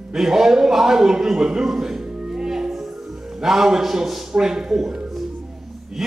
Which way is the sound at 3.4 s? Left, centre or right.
Centre.